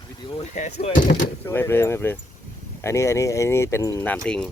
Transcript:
วิดีโอแช่ช่วย ไม่เปลือไม่เปลือ อันนี้เป็นน้ำติง